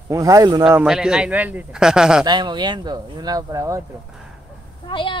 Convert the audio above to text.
Un Hilo nada más quiere. Nylon, él dice. Está moviendo de un lado para otro. Vaya.